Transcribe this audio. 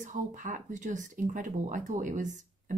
This whole pack was just incredible. I thought it was